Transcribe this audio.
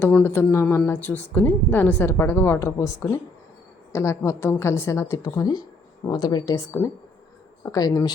వండుతున్నామన్నది చూసుకుని దానికి సరిపడగా వాటర్ పోసుకుని ఇలా మొత్తం కలిసేలా తిప్పుకొని మూత పెట్టేసుకుని ఒక 5 నిమిషాలు.